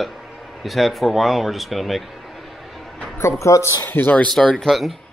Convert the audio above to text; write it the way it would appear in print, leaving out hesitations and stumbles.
He's had for a while, and we're just going to make a couple cuts. He's already started cutting.